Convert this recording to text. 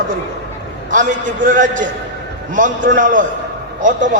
করিব। আমি ত্রিপুরা রাজ্যের মন্ত্রণালয় অথবা।